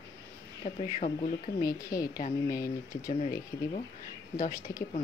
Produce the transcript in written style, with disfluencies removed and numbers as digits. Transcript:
তারপরে সবগুলোকে মেখে এটা আমি ম্যারিনেটের জন্য রেখে দিব 10 থেকে 15।